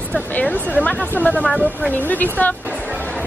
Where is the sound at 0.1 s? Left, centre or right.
Left.